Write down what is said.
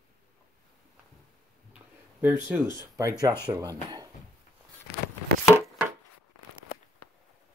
Berceuse by Jocelyn.